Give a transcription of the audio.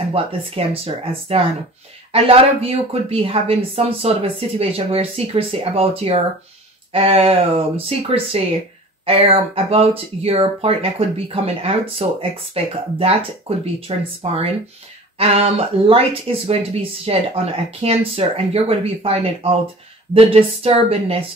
And what this Cancer has done. A lot of you could be having some sort of a situation where secrecy about your partner could be coming out. So expect that could be transpiring. Light is going to be shed on a Cancer, and you're going to be finding out the disturbingness.